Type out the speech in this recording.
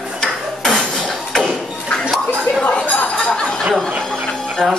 No,